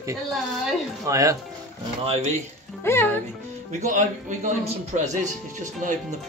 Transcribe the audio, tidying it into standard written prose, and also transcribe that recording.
Hello. Hiya. And Ivy. Yeah. Ivy. We got him some prezzies. He's just going to open the